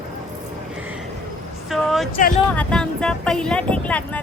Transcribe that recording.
So चलो, आता आमचा पहिला टेक लागणार.